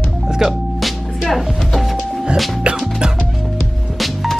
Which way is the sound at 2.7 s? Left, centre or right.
Right.